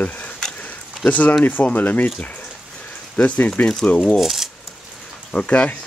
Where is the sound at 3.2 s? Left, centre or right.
Left.